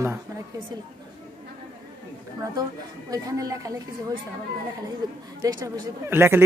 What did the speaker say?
না। আমরা কেউ ছিলাম না। আমরা তো ওইখানে লেখালেখি যে হয়েছে, আমার লেখালেখি রেজিস্টার অফিসে। লেখালেখি।